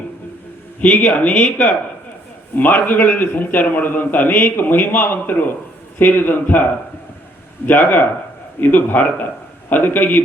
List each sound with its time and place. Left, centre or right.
0.8 s a man's voice: left
1.3 s speech: centre
2.6 s a man's voice: left
7.7 s a man's voice: left